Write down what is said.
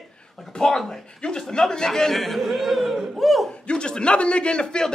like a parlay. You just another nigga in the, you just another nigga in the field.